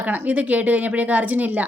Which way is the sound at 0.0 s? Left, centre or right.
Right.